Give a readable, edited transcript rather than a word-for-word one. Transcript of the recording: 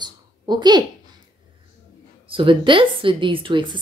Okay. So with these two exercises,